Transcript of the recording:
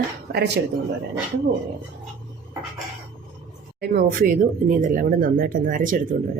അരച്ചെടുത്തുകൊണ്ട് വരാനായിട്ട് പോവുകയാണ്. Flame off ചെയ്തു. ഇനി ഇതെല്ലാം കൂടെ നന്നായിട്ടൊന്ന് അരച്ചെടുത്തുകൊണ്ട് വരാം.